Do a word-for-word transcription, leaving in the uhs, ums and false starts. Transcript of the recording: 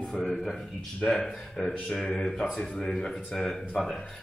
Grafiki trzy D czy pracy w grafice dwa D.